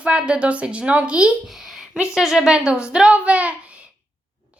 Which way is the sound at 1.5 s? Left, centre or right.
Centre.